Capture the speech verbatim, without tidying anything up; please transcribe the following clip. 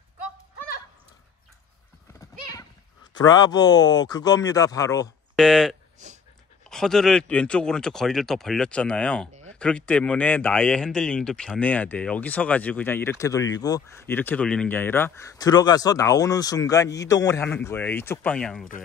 브라보, 그겁니다, 바로. 이제 허들을 왼쪽 오른쪽 거리를 더 벌렸잖아요. 네. 그렇기 때문에 나의 핸들링도 변해야 돼. 여기서 가지고 그냥 이렇게 돌리고 이렇게 돌리는 게 아니라 들어가서 나오는 순간 이동을 하는 거예요. 이쪽 방향으로.